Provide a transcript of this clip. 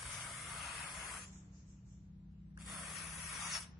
(no speech)